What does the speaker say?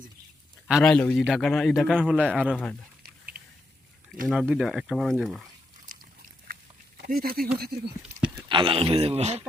আর আইলো ওই ডাকা, এই ডাকা হলে আরো হয় না। এনার দুইটা একটা মারান যাবো। এই তাড়াতাড়ি কর, তাড়াতাড়ি কর। আলাদা হয়ে যাবো।